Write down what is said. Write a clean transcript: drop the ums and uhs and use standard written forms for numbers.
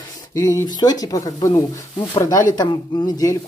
И все, типа, как бы, ну, продали там недельку.